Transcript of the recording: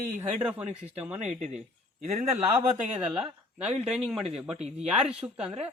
ಈ ಹೈಡ್ರೋಫೋನಿಕ್ ಸಿಸ್ಟಮನ್ನು ಇಟ್ಟಿದ್ದೀವಿ. ಇದರಿಂದ ಲಾಭ ತೆಗೆಯೋದಲ್ಲ, ನಾವಿಲ್ಲಿ ಟ್ರೈನಿಂಗ್ ಮಾಡಿದ್ದೀವಿ. ಬಟ್ ಇದು ಯಾರಿಗೆ ಸೂಕ್ತ ಅಂದರೆ.